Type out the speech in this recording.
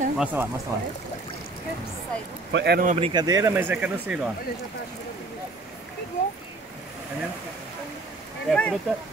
Mostra lá, mostra lá. Era uma brincadeira, mas é caroceiro, ó. É mesmo? É a fruta.